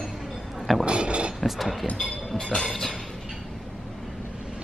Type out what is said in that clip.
Oh well, let's tuck in. I'm stuffed.